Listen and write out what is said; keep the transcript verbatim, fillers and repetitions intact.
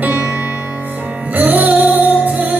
Open.